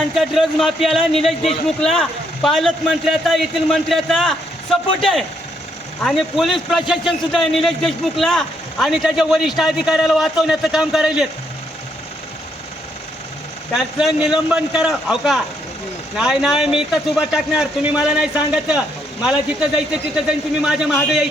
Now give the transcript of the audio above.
त्यांच्या ड्रग्ज माफियाला, निलेश देशमुखला पालकमंत्र्याचा, येथील मंत्र्याचा सपोर्ट आहे आणि पोलीस प्रशासन सुद्धा निलेश देशमुखला आणि त्याच्या वरिष्ठ अधिकाऱ्याला वाचवण्याचं काम करायलेत. त्याचं निलंबन करा. हो का? नाही नाही, मी इथंच उभा टाकणार. तुम्ही मला नाही सांगायचं. मला जिथं जायचं तिथं जाईन, तुम्ही माझ्या मागे यायचं.